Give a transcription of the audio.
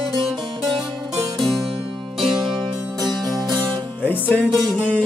Ey sevdiğim.